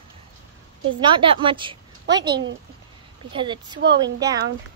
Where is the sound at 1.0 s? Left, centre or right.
Centre.